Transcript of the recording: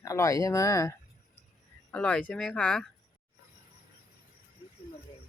อร่อยใช่ไหม อร่อยใช่ไหมคะ นี่คือมะเร็ง